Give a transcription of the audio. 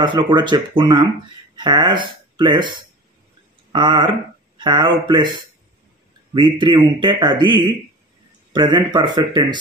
క్లాస్లో కూడా చెప్పుకున్నాం. Has plus or have plus V3 ఉంటే అది present perfect tense.